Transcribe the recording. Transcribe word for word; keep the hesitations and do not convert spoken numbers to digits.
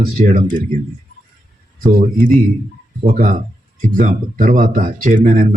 చేయడం జరిగింది. సో ఇది ఒక ఎగ్జాంపుల్. తర్వాత చైర్మన్ అండ్.